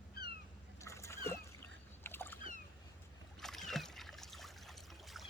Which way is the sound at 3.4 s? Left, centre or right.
Centre.